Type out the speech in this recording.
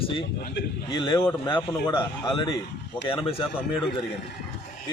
ఈ లేఅవుట్ మ్యాప్ను కూడా ఆల్రెడీ ఒక 80% అమ్మేయడం జరిగింది.